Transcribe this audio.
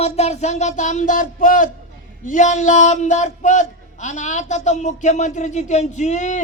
मतदारसंघात आमदार पद, यांना आमदार पद, आणि आता तर मुख्यमंत्र्याची त्यांची.